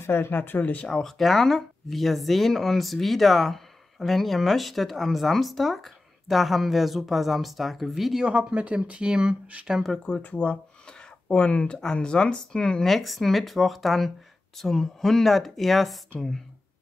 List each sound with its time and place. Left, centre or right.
0.0 s speech: left
0.4 s speech: left
0.8 s speech: centre
1.1 s speech: centre
8.3 s speech: right
10.2 s speech: left
10.5 s a sound: left
11.8 s speech: centre
12.8 s speech: centre